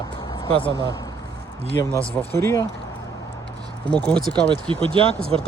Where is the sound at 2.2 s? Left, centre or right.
Centre.